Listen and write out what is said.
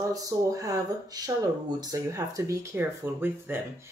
Also have shallow roots, so you have to be careful with them.